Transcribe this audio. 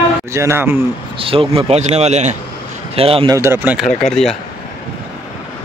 जो है ना हम सूक में पहुंचने वाले हैं। फिर हमने उधर अपना खड़ा कर दिया।